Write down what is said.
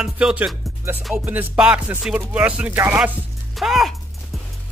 Unfiltered. Let's open this box and see what Wilson got us. Ah!